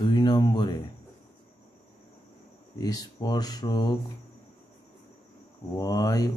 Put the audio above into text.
2 নম্বরে স্পর্শক ওয়াই।